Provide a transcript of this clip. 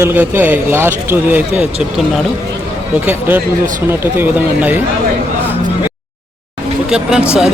అయితే లాస్ట్ అయితే చెప్తున్నాడు. ఓకే, రేట్లు చూసుకున్నట్టయితే ఈ విధంగా ఉన్నాయి. Okay friends.